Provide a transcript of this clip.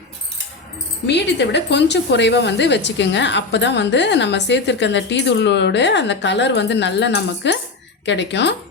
மீடியத்தை விட கொஞ்சம் குறைவாக வந்து வச்சுக்கோங்க. அப்போ தான் வந்து நம்ம சேர்த்துருக்க அந்த டீ தூளோட அந்த கலர் வந்து நல்லா நமக்கு கிடைக்கும்.